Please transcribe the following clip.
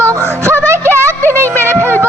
সবাইকে একদিনেই মেরে ফেলবো।